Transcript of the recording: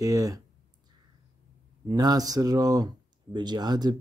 که نثر را به جهت.